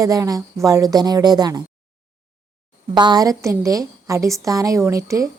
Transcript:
ഏതാണ്? വഴുതനയുടേതാണ്. ഭാരത്തിന്റെ അടിസ്ഥാന യൂണിറ്റ്?